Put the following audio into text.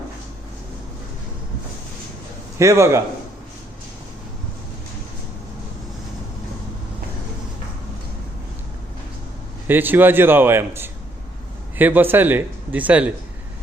हे बघा, हे शिवाजीराव आहे आमचे. हे बसायले दिसायले.